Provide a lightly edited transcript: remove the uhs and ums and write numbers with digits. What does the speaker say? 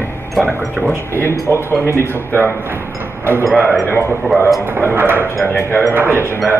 Van ekkor csomós. Én otthon mindig szoktam, amikor van rá időm, akkor próbálom a nullára csinálni ilyen kávé, mert teljesen.